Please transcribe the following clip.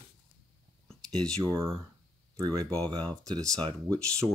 is your three-way ball valve to decide which source.